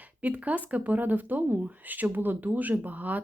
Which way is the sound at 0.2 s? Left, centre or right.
Right.